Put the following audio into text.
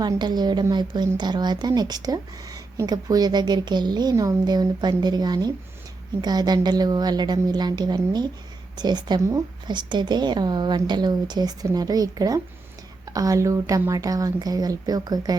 వంటలు చేయడం అయిపోయిన తర్వాత నెక్స్ట్ ఇంకా పూజ దగ్గరికి వెళ్ళి నోముదేవుని పందిరి కానీ ఇంకా దండలు అల్లడం ఇలాంటివన్నీ చేస్తాము. ఫస్ట్ అయితే వంటలు చేస్తున్నారు. ఇక్కడ ఆలు టమాటా వంకాయ కలిపి ఒక కర్రీ.